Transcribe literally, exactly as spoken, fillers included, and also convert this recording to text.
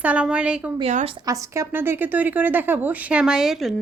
আসসালামু আলাইকুম ভিউয়ার্স, আজকে আপনাদেরকে তৈরি করে দেখাবো সেমাইয়ের।